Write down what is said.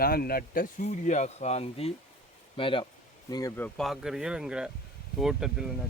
நான் நட்ட சூரியகாந்தி மரம் நீங்கள் இப்போ பார்க்குறீங்க. எங்கிற தோட்டத்தில்.